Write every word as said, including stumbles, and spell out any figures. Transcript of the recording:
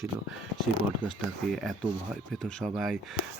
ছিল। সেই বটগাছটাকে এত ভয় পেত সবাই।